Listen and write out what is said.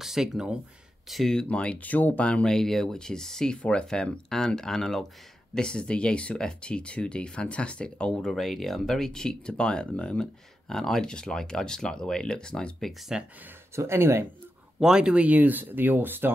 Signal to my dual band radio, which is C4FM and analog. This is the Yaesu FT2D, fantastic older radio and very cheap to buy at the moment. And I just like the way it looks, nice big set. So anyway, why do we use the All-Star?